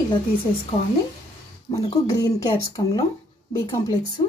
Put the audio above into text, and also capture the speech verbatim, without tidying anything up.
ఇలా తీసేసుకోవాలి. మనకు గ్రీన్ క్యాప్సికంలో బి కాంప్లెక్స్.